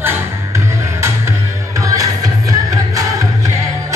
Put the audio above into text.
Por eso siempre como quiero.